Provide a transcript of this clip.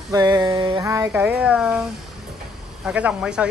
Về hai cái dòng máy sấy.